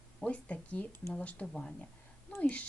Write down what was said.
Ось такі налаштування. Ну і